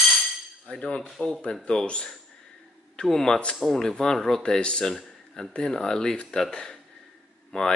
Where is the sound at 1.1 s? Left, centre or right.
Centre.